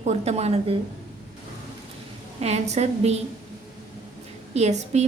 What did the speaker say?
பொருத்தமானது? Answer B SP.